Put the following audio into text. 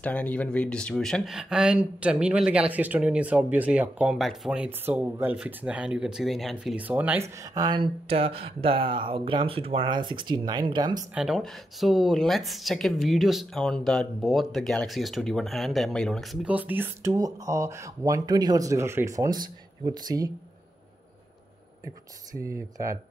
Done an even weight distribution. And meanwhile, the Galaxy S21 is obviously a compact phone. It's so well fits in the hand. You can see the in-hand feel is so nice, and the grams with 169 grams and all. So let's check a videos on that both the Galaxy S21 and the Mi 11X, because these two are 120 Hz refresh rate phones. You could see that.